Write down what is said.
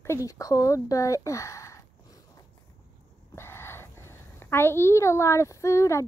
Pretty cold, but I eat a lot of food. I